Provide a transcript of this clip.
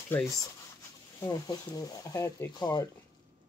Place. Oh, unfortunately, I had the card.